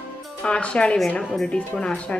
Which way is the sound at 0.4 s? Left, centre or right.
Left.